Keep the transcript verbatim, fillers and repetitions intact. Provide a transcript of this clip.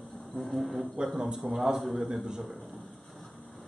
u, u, u ekonomskom razvoju jedne države.